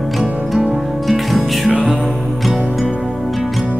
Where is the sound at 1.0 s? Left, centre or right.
Centre.